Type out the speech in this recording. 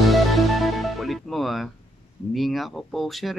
Kulit mo ah. Hindi nga ako poser.